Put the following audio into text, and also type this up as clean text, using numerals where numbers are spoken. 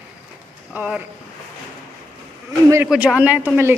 और मेरे को जाना है तो मैं ले।